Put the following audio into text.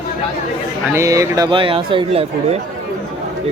आणि एक डबा या साईडला आहे पुढे.